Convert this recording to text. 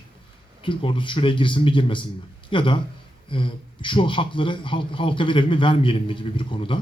Türk ordusu şuraya girsin mi girmesin mi? Ya da şu hakları halka verelim mi vermeyelim mi gibi bir konuda.